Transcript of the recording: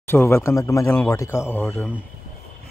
So welcome back to my channel Vatika. और।